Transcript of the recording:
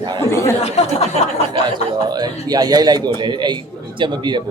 ထားတာ။အဲ့ဒါဆိုတော့ဒီဟာရိုက်လိုက်တော့လေအဲ့ကြက်မပြည့်တဲ့